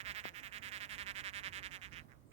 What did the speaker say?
(no speech)